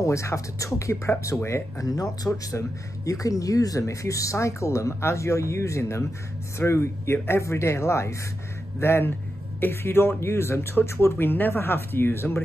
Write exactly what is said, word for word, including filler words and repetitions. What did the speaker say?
Always have to tuck your preps away and not touch them. You can use them. If you cycle them as you're using them through your everyday life, then if you don't use them, touch wood, we never have to use them, but